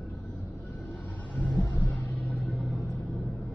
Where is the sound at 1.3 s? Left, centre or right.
Left.